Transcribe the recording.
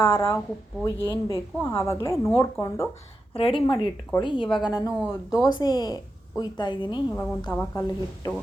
ಖಾರ, ಉಪ್ಪು ಏನು ಬೇಕು ಆವಾಗಲೇ ನೋಡಿಕೊಂಡು ರೆಡಿ ಮಾಡಿ ಇಟ್ಕೊಳ್ಳಿ. ಇವಾಗ ನಾನು ದೋಸೆ ಹುಯ್ತಾ ಇದ್ದೀನಿ. ಇವಾಗ ಒಂದು ತವಾ ಕಲ್ಲಿಗಿಟ್ಟು.